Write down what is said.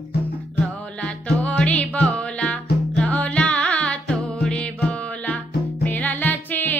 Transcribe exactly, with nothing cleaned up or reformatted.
रौला तोड़ी बोला, रौला तोड़ी बोला, मेरा लक्ष्मण।